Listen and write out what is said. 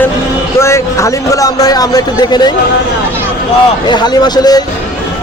তো এই হালিমগুলো আমরা আমরা একটু দেখে নেই। এই হালিম আসলে।